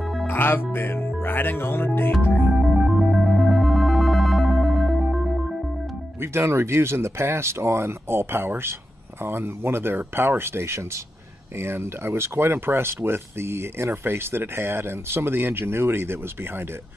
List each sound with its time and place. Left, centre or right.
0.3 s speech: left
2.6 s music: centre
6.2 s speech: right